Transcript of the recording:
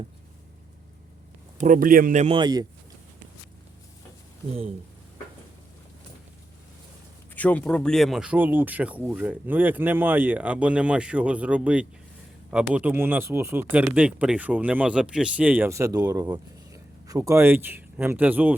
Проблем немає. В чому проблема? Що лучше, хуже? Ну, як немає, або нема з чого зробити, або тому насосу кирдик прийшов, нема запчастей, а все дорого. Шукають МТЗ.